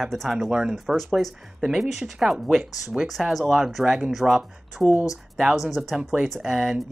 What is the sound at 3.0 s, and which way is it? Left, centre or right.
Speech, centre.